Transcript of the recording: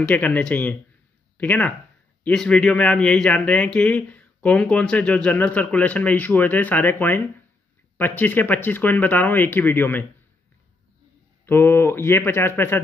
के करने चाहिए, ठीक है ना। इस वीडियो में हम यही जान रहे हैं कि कौन कौन से जो जनरल सर्कुलेशन में इशू हुए थे सारे कॉइन, 25 के 25 कॉइन बता रहा हूँ एक ही वीडियो में। तो ये 50 पैसा।